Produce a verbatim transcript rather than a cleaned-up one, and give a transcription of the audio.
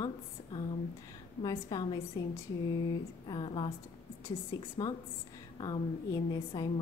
Months. Um, most families seem to uh, last to six months um, in their same.